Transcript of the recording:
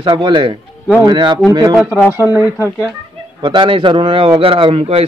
ऐसा बोले। क्यों? मैंने उनके पास राशन नहीं था क्या? पता नहीं सर, उन्होंने अगर हमको।